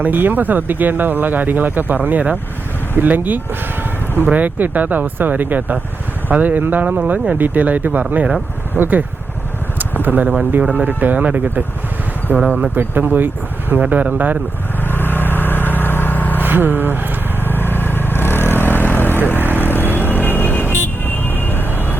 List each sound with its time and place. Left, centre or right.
0.0 s speech: right
9.7 s vehicle: right
10.6 s speech: right
14.8 s vehicle: left
16.4 s speech: right
17.4 s vehicle: left